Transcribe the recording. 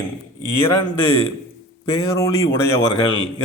இரண்டு பேரொளி உடையவர்கள்.